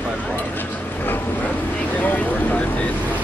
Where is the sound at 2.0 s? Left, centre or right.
Left.